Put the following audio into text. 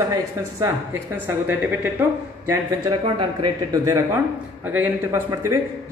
ಸಹ ಎಕ್ಸ್ಪೆನ್ಸಸ್ ಆಗುತ್ತೆ. Debited to joint venture account and credited to their account. ಹಾಗಾಗಿ ಏನು ಎಂಟ್ರಿ ಪಾಸ್ ಮಾಡ್ತೀವಿ?